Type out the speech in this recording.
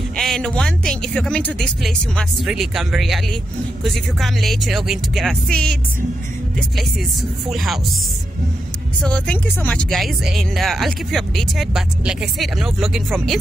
And one thing, if you're coming to this place, you must really come very early, because if you come late, you're not going to get a seat. This place is full house. So thank you so much, guys, and I'll keep you updated. But like I said, I'm not vlogging from inside.